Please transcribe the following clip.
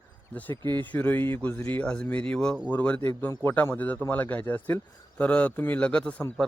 जसे की शिरोई, गुजरी, अजमेरी व उर्वरित एक दोन कोटामध्ये जर तुम्हाला घ्यायचे असतील तर तुम्ही लगेच संपर्क.